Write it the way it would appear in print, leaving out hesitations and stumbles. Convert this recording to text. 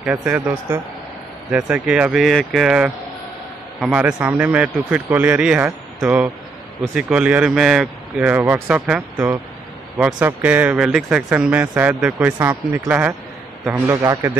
कैसे है दोस्तों, जैसे कि अभी एक हमारे सामने में 2 फीट कोलियरी है, तो उसी कोलियरी में वर्कशॉप है। तो वर्कशॉप के वेल्डिंग सेक्शन में शायद कोई सांप निकला है, तो हम लोग आके।